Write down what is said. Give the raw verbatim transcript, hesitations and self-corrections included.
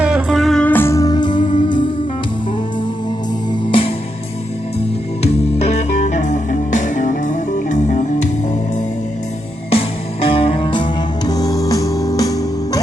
(no speech)